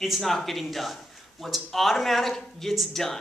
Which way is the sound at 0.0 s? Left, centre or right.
Centre.